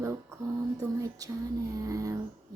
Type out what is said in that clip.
Welcome to my channel.